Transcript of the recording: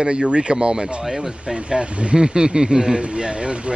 Been a eureka moment. Oh, it was fantastic. Yeah, it was great.